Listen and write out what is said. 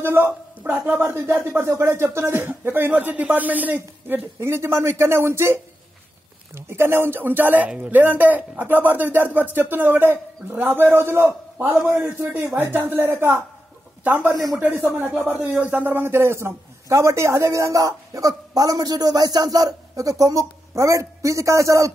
రోజుల్లో ఇప్పుడు అఖిల భారత విద్యార్థి పరిషత్ ఒకటే చెప్తున్నది, యొక్క యూనివర్సిటీ డిపార్ట్మెంట్ ని ఇంగ్లీష్ డిపార్ట్మెంట్ ఇక్కడనే ఉంచాలి. లేదంటే అఖిల భారత విద్యార్థి పరిషత్ చెప్తున్నది ఒకటే, రాబోయే రోజుల్లో పాలమూరు university vice chancellor యొక్క చాంబర్ ని ముట్టడిస్తామని అఖిల భారత ఈ సందర్భంగా తెలియజేస్తున్నాం. కాబట్టి అదేవిధంగా యొక్క పాలమూరు university vice chancellor యొక్క కొమ్ము ప్రైవేట్ పీజీ కళాశాలలు.